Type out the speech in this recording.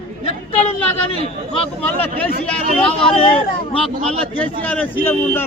ఎక్కడున్నా కానీ మాకు మళ్ళా కేసీఆర్ రావాలి, మాకు మళ్ళా కేసీఆర్ సీఎం ఉండాలి.